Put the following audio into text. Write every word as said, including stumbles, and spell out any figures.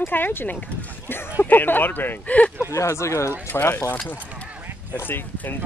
Cryogening. And water bearing. Yeah, it's like a triathlon. Let's see. And.